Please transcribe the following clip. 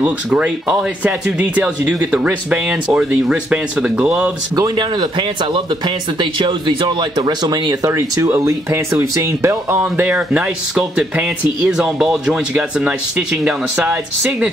Looks great. All his tattoo details, you do get the wristbands or the wristbands for the gloves. Going down to the pants, I love the pants that they chose. These are like the WrestleMania 32 Elite pants that we've seen. Belt on there, nice sculpted pants. He is on ball joints. You got some nice stitching down the sides. Signature